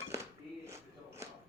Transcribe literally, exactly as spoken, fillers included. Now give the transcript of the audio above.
He is the Donald Trump.